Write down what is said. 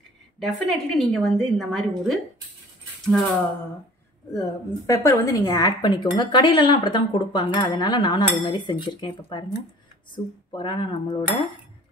Definitely நீங்கள் வந்து இந்த மாதிரி ஒரு பெப்பர் வந்து நீங்கள் ஆட் பண்ணிக்கோங்க. கடையிலலாம் அப்படி தான் கொடுப்பாங்க. அதனால் நானும் அதே மாதிரி செஞ்சுருக்கேன். இப்போ பாருங்கள், சூப்பரான நம்மளோட.